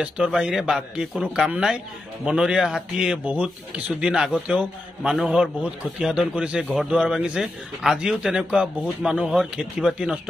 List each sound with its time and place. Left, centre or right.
0.0 s a man's voice: centre